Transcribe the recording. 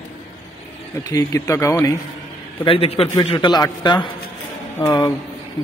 ଏଠି ଗୀତ ଗାଉନି। ତ ଗାଇଜ୍, ଦେଖିପାରୁଥିବେ ଏଠି ଟୋଟାଲ୍ 8ଟା।